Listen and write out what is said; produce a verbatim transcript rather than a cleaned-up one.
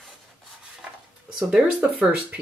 So there's the first piece.